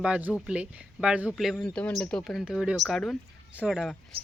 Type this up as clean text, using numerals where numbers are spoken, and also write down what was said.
बाळ झोपले, बाळ झोपले म्हणतो, म्हणलं तोपर्यंत व्हिडिओ काढून सोडावा.